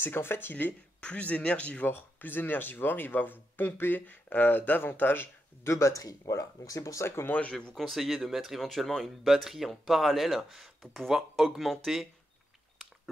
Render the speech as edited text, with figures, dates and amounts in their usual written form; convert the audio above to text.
C'est qu'en fait, il est plus énergivore. Plus énergivore, il va vous pomper davantage de batterie. Voilà. Donc c'est pour ça que moi, je vais vous conseiller de mettre éventuellement une batterie en parallèle pour pouvoir augmenter.